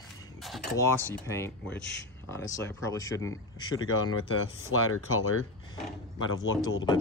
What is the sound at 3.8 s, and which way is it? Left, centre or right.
Speech, left.